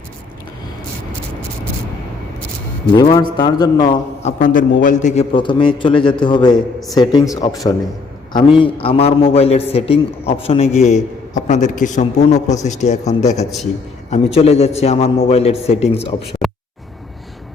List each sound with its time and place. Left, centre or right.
2.9 s a man's voice: centre
4.2 s a man's voice: left